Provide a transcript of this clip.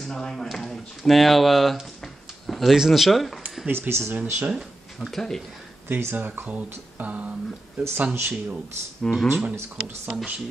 Denying my age. Now, are these in the show? These pieces are in the show. Okay. These are called sunshields. Each one is called a sunshield.